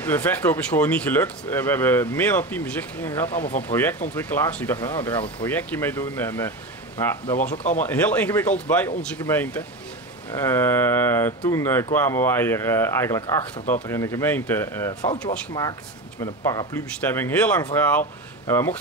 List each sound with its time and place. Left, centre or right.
0.0 s speech: centre